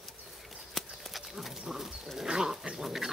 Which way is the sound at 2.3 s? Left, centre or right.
Centre.